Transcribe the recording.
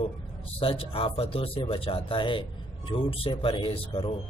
सच आफतों से बचाता है, झूठ से परहेज़ करो।